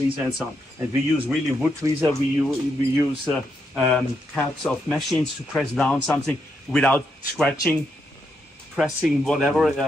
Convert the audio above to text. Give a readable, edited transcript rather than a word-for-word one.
And so on. And we use really wood tweezer. We use caps of machines to press down something without scratching, pressing, whatever.